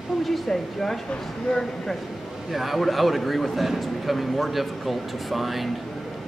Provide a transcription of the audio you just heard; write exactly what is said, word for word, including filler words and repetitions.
What would you say, Josh? What's your impression? Yeah, I would, I would agree with that. It's becoming more difficult to find